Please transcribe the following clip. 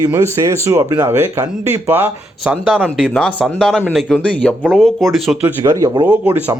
சேசு அப்படின்னாவே கண்டிப்பாக சந்தானம் டீம் தான். சந்தானம் இன்னைக்கு வந்து எவ்வளவோ கோடி சொத்து வச்சுக்காரு, எவ்வளவோ கோடி.